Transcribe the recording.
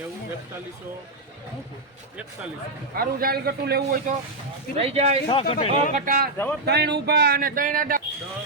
4100, 41. સારું જાલગટું લેવું હોય તો લઈ જાય. છ કટા, ત્રણ ઊભા અને ત્રણ આડા.